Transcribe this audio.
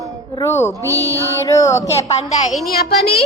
Biru. Okey, pandai. Ini apa ni?